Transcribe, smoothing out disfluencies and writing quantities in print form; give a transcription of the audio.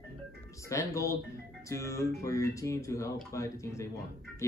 Spend gold for your team to help buy the things they want.